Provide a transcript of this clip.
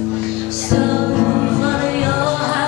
So follow your heart.